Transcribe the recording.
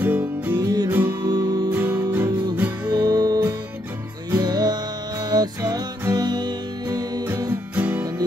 Biro. Kaya sana'y.